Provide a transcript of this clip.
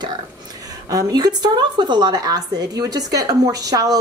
You could start off with a lot of acid. You would just get a more shallow